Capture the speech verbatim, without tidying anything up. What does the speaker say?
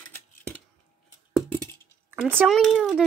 I'm telling you.